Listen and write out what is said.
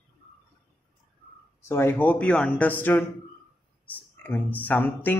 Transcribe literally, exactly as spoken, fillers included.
So I hope you understood, I mean, something.